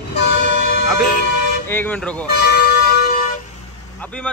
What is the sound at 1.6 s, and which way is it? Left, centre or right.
Speech, centre.